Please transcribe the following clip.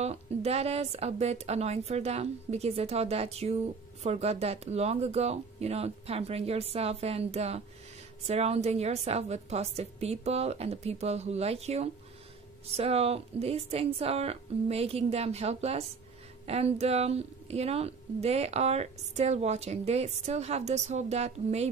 That is a bit annoying for them because they thought that you forgot that long ago, pampering yourself and surrounding yourself with positive people and the people who like you. So these things are making them helpless, and they are still watching. They still have this hope that